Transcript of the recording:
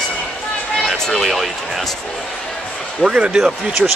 And that's really all you can ask for. We're going to do a future